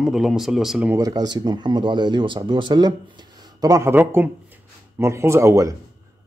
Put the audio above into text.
اللهم صل وسلم وبارك على سيدنا محمد وعلى اله وصحبه وسلم. طبعا حضراتكم ملحوظة اولا.